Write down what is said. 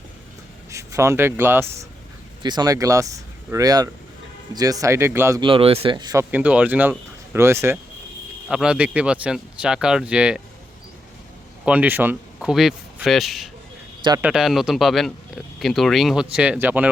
ফ্রন্টে গ্লাস, পিছনে glass, rare যে সাইডে গ্লাসগুলো রয়েছে সব কিন্তু অরিজিনাল রয়েছে। আপনারা দেখতে পাচ্ছেন চাকার যে কন্ডিশন খুবই ফ্রেশ, চারটা টায়ার নতুন পাবেন, কিন্তু রিং হচ্ছে জাপানের।